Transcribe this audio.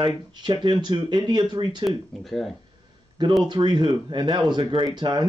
I checked into India 3-2. Okay. Good old 3 Who, and that was a great time.